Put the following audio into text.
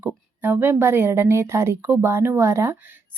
November 2ನೇ ತಾರೀಕು ಭಾನುವಾರ.